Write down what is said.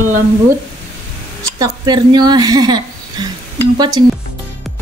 Lembut stok pirnyo. Apa jenenge?